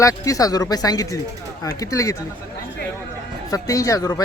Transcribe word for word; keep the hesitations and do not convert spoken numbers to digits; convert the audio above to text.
लाख तीस हजार रुपये सांगितली. हां, कितीला घेतली? सत्याऐंशी हजार रुपये.